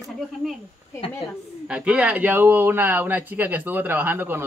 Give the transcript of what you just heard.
Salió gemelo. Gemelas. Aquí ya hubo una chica que estuvo trabajando con